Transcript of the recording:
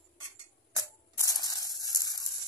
(no speech)